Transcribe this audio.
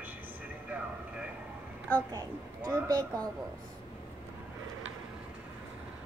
She's sitting down, okay? Okay, do big ovals.